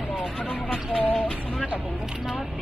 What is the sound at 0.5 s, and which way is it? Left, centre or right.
Vehicle, centre.